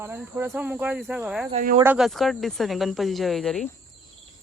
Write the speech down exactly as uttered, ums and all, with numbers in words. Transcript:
कारण थोडासा मोकळा दिसा बघा, कारण एवढा गचकट दिसत नाही गणपतीच्या वेळी तरी.